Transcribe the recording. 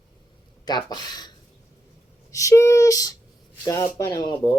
Kapa. Sheesh! Kapa na mga boss.